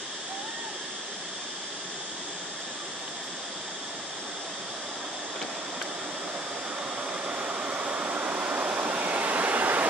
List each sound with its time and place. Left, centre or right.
7.2 s vehicle: right